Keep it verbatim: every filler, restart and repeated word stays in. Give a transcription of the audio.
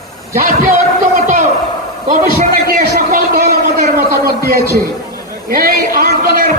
জাতীয় ঐক্যমত কমিশনে গিয়ে সকল দল আমাদের মতামত দিয়েছে। এই আট দলের।